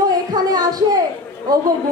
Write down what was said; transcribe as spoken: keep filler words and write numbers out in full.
এখানে আসে, ওগো।